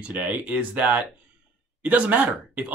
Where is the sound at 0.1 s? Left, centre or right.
Right.